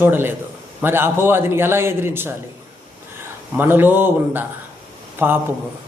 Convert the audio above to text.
చూడలేదు. మరి అపవాదిని ఎలా ఎదిరించాలి? మనలో ఉన్న పాపము.